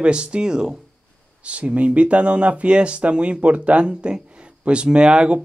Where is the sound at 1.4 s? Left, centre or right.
Right.